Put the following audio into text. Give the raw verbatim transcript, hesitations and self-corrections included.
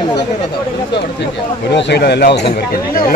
ഒരു ദിവസം എല്ലാ ദിവസവും കയറിക്കൊണ്ടിരിക്കും.